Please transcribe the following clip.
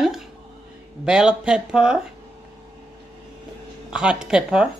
Bell pepper, hot pepper.